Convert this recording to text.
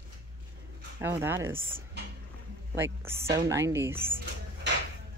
Oh, that is like so 90s.